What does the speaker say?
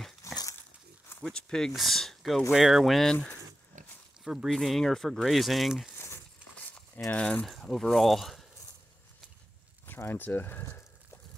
Which pigs go where, when, for breeding or for grazing, and overall trying to